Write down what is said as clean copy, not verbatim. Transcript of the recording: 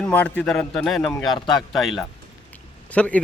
ಮಾಡ್ತಿದ್ದಾರಂತಲೇ ನಮಗೆ ಅರ್ಥ ಆಗ್ತಾ ಇಲ್ಲ. ಸರ್, ಇದು.